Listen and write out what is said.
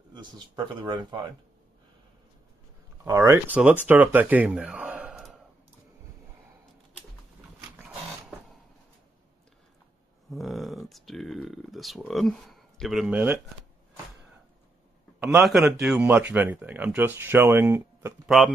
This is perfectly running fine. All right, so let's start up that game now. Let's do this one. Give it a minute. I'm not going to do much of anything. I'm just showing that the problem